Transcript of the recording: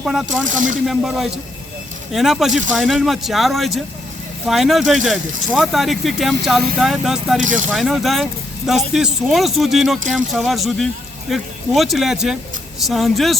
પણ આ ત્રણ કમિટી મેમ્બર હોય છે. એના પછી ફાઇનલમાં ચાર હોય છે. ફાઇનલ થઈ જાય છે. 6 તારીખથી કેમ્પ ચાલુ થાય, 10 તારીખે ફાઇનલ થાય. 10થી 16 સુધીનો કેમ્પ સવાર સુધી એક કોચ લે છે. સાંજે.